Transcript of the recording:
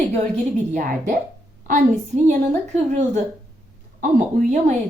Gölgeli bir yerde annesinin yanına kıvrıldı. Ama uyuyamaya.